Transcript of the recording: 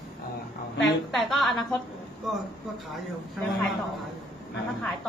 เอา แต่ก็อนาคต ก็ขายอยู่ ยังขายต่อ ถ้าขายต่อ